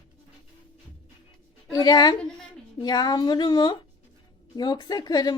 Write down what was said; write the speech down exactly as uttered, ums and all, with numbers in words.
İrem, yağmuru mu yoksa karı mı?